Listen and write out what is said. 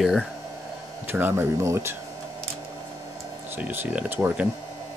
Here, turn on my remote so you see that it's working.